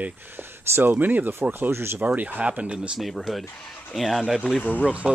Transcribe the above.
So many of the foreclosures have already happened in this neighborhood, and I believe we're real close.